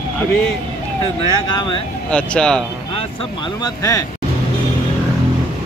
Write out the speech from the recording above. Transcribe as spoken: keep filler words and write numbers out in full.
अभी नया काम है। अच्छा। हाँ, सब मालूमात है।